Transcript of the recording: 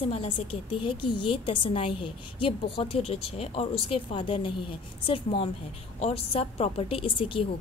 माला से कहती है कि ये तसनाई है, ये बहुत ही रिच है और उसके फादर नहीं है, सिर्फ मॉम है और सब प्रॉपर्टी इसी की होगी।